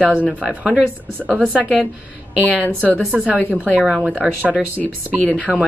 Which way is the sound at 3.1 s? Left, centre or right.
Centre.